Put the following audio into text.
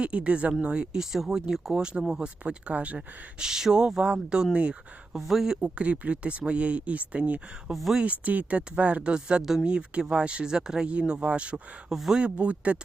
Іди за мною. І сьогодні кожному Господь каже, що вам до них? Ви укріплюйтесь моєї істині, ви стійте твердо за домівки ваші, за країну вашу, ви будьте.